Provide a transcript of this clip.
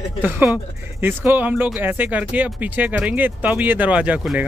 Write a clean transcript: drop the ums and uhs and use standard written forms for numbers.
तो इसको हम लोग ऐसे करके अब पीछे करेंगे तब ये दरवाज़ा खुलेगा।